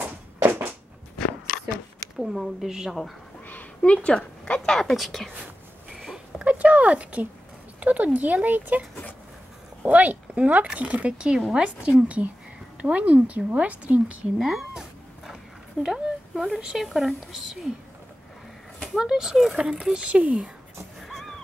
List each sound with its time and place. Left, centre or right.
0.0 s a sound: right
2.1 s speech: centre
3.4 s a sound: left
4.5 s speech: centre
4.9 s speech: centre
6.1 s a sound: right
7.8 s speech: right
9.8 s speech: right
14.4 s speech: centre
14.7 s a sound: centre
15.8 s speech: centre
18.9 s speech: centre
21.0 s vehicle: centre